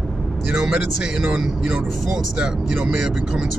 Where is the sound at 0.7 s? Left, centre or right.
Centre.